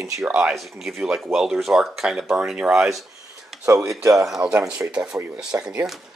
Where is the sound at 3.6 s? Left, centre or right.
Right.